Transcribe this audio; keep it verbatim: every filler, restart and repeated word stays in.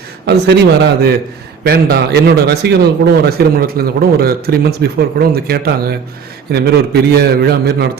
அது சரி வராது, வேண்டாம். என்னோட ரசிகர்கள் கூட, ரசிகர் மன்றத்துலேருந்து கூட ஒரு three months before கூட வந்து கேட்டாங்க, இந்த மாதிரி ஒரு பெரிய விழா மாரி நடத்த.